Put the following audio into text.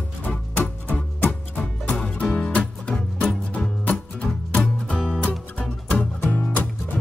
(no speech)